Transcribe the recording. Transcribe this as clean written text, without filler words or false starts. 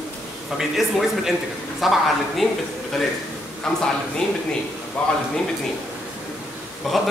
فبيتقسموا قسمه integer، 7 على 2 ب 3، 5 على 2 ب 2، 4 على 2 ب 2. بغض.